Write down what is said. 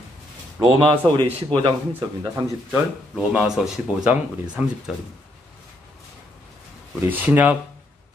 로마서 우리 15장 30절입니다. 30절. 로마서 15장 우리 30절입니다. 우리 신약.